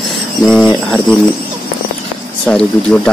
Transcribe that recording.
मैं हर दिन सारी वीडियो।